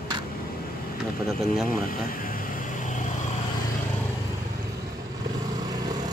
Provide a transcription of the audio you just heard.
Udah pada kenyang mereka.